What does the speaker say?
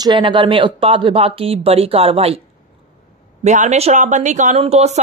जयनगर में उत्पाद विभाग की बड़ी कार्रवाई। बिहार में शराबबंदी कानून को।